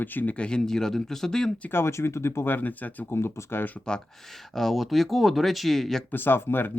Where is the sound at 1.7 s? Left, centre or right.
Left.